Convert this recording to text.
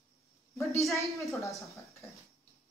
But design में थोड़ा सा फर्क है।